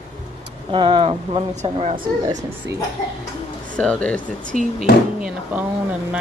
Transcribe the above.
Let me turn around so you guys can see. So there's the TV and the phone and